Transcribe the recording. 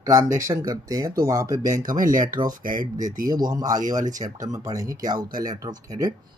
Transaction करते हैं तो वहाँ पे बैंक हमें letter of credit देती है। वो हम आगे वाले चैप्टर में पढ़ेंगे क्या होता है letter of credit.